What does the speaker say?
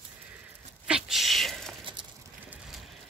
Fetch.